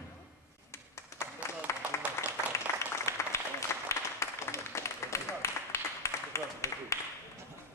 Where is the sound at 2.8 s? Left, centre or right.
Left.